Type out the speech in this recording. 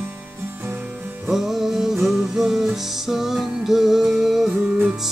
All of us under its.